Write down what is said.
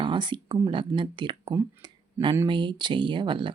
ராசிக்கும் லக்னத்திற்கும் நன்மையை செய்ய வல்லவர்.